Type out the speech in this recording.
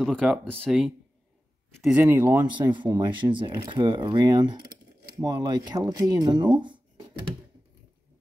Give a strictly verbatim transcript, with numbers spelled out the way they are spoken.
Look up to see if there's any limestone formations that occur around my locality in the north.